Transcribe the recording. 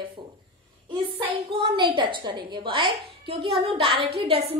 4। इस साइन को हम नहीं टच करेंगे, वाई? क्योंकि हम लोग डायरेक्टली डेसिमल।